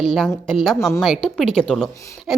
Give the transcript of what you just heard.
എല്ലാം നന്നായിട്ട് പിടിക്കത്തുള്ളൂ.